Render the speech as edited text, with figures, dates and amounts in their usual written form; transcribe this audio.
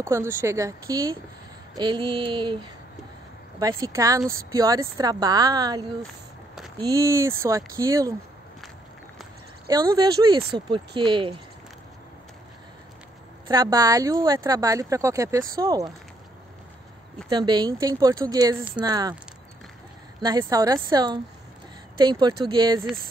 Quando chega aqui, ele vai ficar nos piores trabalhos, isso, aquilo. Eu não vejo isso, porque trabalho é trabalho para qualquer pessoa. E também tem portugueses na restauração, tem portugueses.